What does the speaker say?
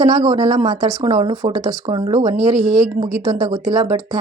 ಚೆನ್ನಾಗಿ ಅವ್ರನ್ನೆಲ್ಲ ಮಾತಾಡ್ಸ್ಕೊಂಡು ಅವಳನ್ನು ಫೋಟೋ ತರ್ಸ್ಕೊಂಡ್ಲು. 1 ಇಯರ್ ಹೇಗೆ ಮುಗೀತು ಅಂತ ಗೊತ್ತಿಲ್ಲ, ಬಟ್.